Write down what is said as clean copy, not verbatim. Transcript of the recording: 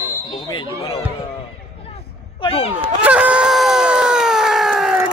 Un poco meglio però.